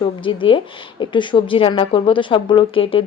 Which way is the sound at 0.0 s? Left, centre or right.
Left.